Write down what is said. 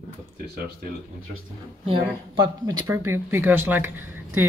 But these are still interesting. Yeah, but it's because like the